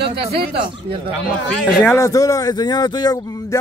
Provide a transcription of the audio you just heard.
Enseña lo tuyo, enseña lo tuyo.